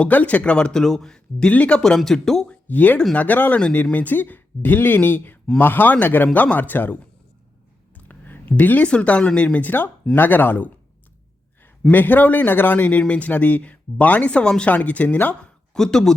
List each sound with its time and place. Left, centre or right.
0.0 s speech: left; by 1.5 s centre
1.5 s speech: left
2.0 s speech: centre
2.5 s a man's voice: left
7.9 s a sound: left
8.9 s a man's voice: centre
11.9 s speech: left
15.7 s speech: centre